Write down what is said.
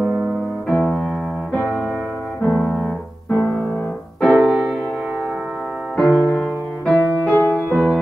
(no speech)